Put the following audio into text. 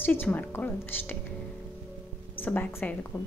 Stitch ಮಾಡ್ಕೊಳ್ಳೋದು ಅಷ್ಟೇ. So back ಸೈಡ್ಗೆ ಹೋಗಿ.